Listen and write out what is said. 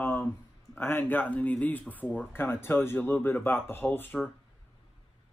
I hadn't gotten any of these before. Kind of tells you a little bit about the holster.